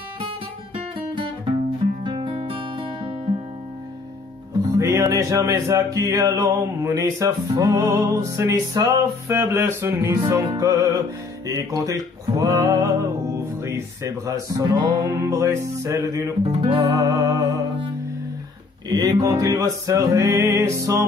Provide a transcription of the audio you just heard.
Rien n'est jamais acquis à l'homme, ni sa force, ni sa faiblesse, ni son cœur. Et quand il croit ouvrir ses bras, son ombre est celle d'une croix. Et quand il veut serrer son